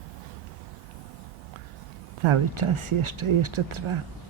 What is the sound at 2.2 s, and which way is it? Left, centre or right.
Speech, right.